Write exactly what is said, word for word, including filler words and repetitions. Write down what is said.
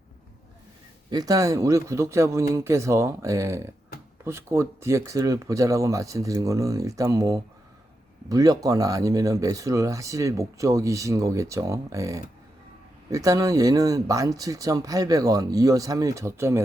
일단 우리 구독자분께서 예, 포스코 디엑스를 보자라고 말씀드린 거는 일단 뭐 물렸거나 아니면은 매수를 하실 목적이신 거겠죠. 예. 일단은 얘는 만 칠천팔백 원 이월 삼 일 저점에.